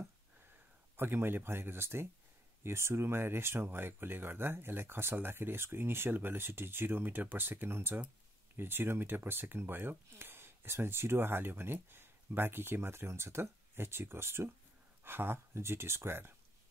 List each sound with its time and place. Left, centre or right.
0.9 s speech: right